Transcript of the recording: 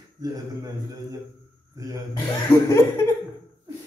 Yeah, the nice. Yeah.